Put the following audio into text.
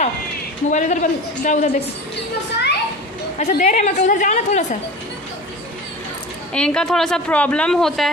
Mobile उधर बंद, जाओ उधर देखो। अच्छा दे रहे हैं, मैं उधर जाओ ना थोड़ा सा। इनका थोड़ा सा प्रॉब्लम होता है।